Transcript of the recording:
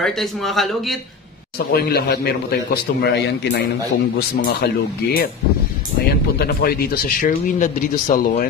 Advertise mga kalugit. Sa po yung lahat, meron po tayong customer. Ayan, kinain ng fungus mga kalugit. Ayan, punta na po kayo dito sa Sherwin Ladrido Salon.